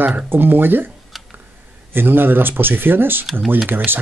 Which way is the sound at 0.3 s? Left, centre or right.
Right.